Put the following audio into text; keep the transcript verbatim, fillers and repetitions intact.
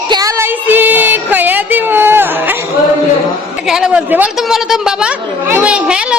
খেলাইছি কয়া দিব। হ্যালো বলছে, বলো তুমি, বলো তুমি বাবা, তুমি হ্যালো।